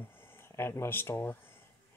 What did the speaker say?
Atmostor.